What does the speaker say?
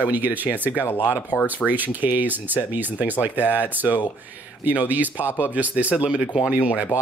When you get a chance, they've got a lot of parts for H&Ks and CETMEs and things like that. So, you know, these pop up, just they said limited quantity when I bought.